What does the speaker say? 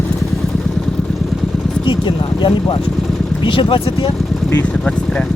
Скільки нам? Я не бачу. Більше 20? Більше 23.